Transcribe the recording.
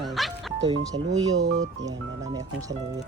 Ito yung saluyot. Yan, marami akong saluyot.